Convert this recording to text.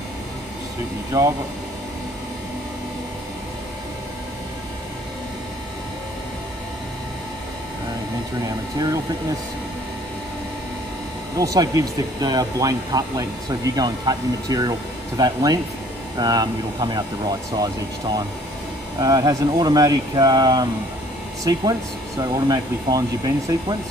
Suit your job. Enter in our material thickness. It also gives the blank cut length, so if you go and cut your material to that length, it'll come out the right size each time. It has an automatic sequence, so it automatically finds your bend sequence.